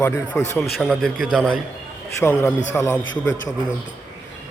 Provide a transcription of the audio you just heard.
ওয়ার্ডের ফয়সল সেনাদেরকে জানাই সংগ্রামী সালাম, শুভেচ্ছা, অভিনন্দন।